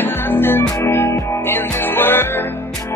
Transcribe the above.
Nothing in this world.